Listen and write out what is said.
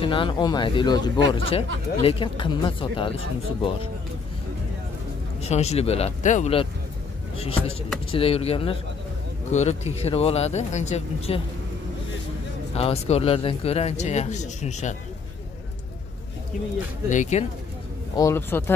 Mashinani olmaydi iloji boricha, lekin qimmat sotadi, shunisi bor. Ishonchli bo'ladi-da, ular shu ishda ichida yurganlar ko'rib tekshirib oladi, ancha muncha havaskorlardan ko'ra ancha yaxshi tushunishadi. Lekin olib sotadi.